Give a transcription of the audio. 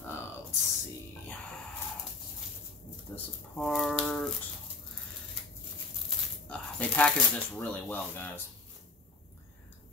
Let's see. Get this apart. They packaged this really well, guys.